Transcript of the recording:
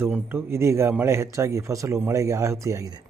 ಉಂಟು. ಇದೀಗ ಮಳೆ ಹೆಚ್ಚಾಗಿ ಫಸಲು ಮಳೆಗೆ ಆಹುತಿಯಾಗಿದೆ.